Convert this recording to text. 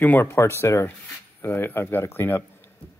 Few more parts that I've got to clean up.